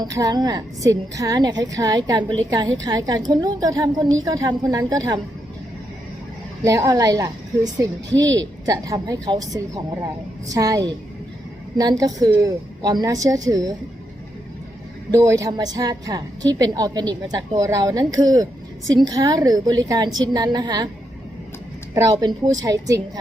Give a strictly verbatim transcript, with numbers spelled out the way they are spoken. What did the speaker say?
ครั้งอ่ะสินค้าเนี่ยคล้ายๆ การบริการคล้ายๆกันคนนู้นก็ทำคนนี้ก็ทำคนนั้นก็ทำแล้วอะไรล่ะ คือสิ่งที่จะทำให้เขาซื้อของเรา ใช่ นั่นก็คือความน่าเชื่อถือ โดยธรรมชาติค่ะ ที่เป็นออร์แกนิกมาจากตัวเรา นั่นคือสินค้าหรือบริการชิ้นนั้นนะคะ เราเป็นผู้ใช้จริงค่ะ